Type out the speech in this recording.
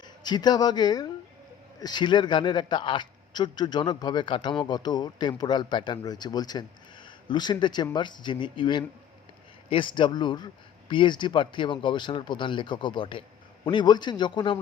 চিতাবাঘের শিলের গানের একটা আশ্চর্যজনকভাবে কাঠামোগত টেম্পোরাল প্যাটার্ন রয়েছে, বলছেন লুসিন্ডা চেম্বার্স, যিনি UNSWর PhD প্রার্থী এবং গবেষণার প্রধান লেখকও বটে। উনি বলছেন, যখন আমরা